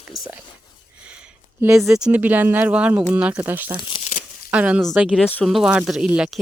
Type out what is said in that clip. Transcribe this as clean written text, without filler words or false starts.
Güzel. Lezzetini bilenler var mı bunun arkadaşlar? Aranızda Giresunlu vardır illaki.